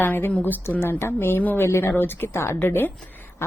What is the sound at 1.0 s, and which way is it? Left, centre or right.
A woman's voice, left.